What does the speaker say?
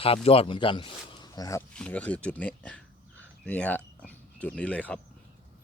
ทาบยอดเหมือนกัน นะครับนี่ก็คือจุดนี้ นี่ฮะ จุดนี้เลยครับ